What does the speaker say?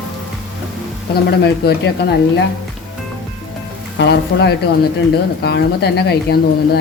അപ്പോൾ നമ്മുടെ മെഴുക്കുവരട്ടിയൊക്കെ നല്ല കളർഫുള്ളായിട്ട് വന്നിട്ടുണ്ട്. കാണുമ്പോൾ തന്നെ കഴിക്കാൻ തോന്നുന്നുണ്ട്.